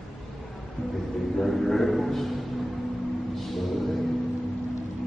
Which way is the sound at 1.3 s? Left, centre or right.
Centre.